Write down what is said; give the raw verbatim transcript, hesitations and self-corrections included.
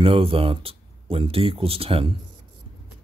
Know that when d equals ten,